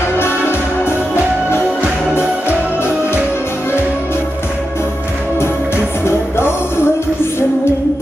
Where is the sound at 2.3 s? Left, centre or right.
Right.